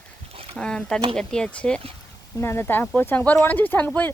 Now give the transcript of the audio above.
தண்ணி கட்டியாச்சு. இன்னும் அந்த போச்சு. அங்கே பாரு, உடஞ்சிருச்சு. அங்கே போய்.